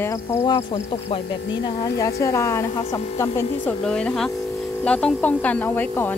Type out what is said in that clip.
เพราะว่าฝนตกบ่อยแบบนี้นะคะยาเชื้อรานะคะจำเป็นที่สุดเลยนะคะ เราต้องป้องกันเอาไว้ก่อน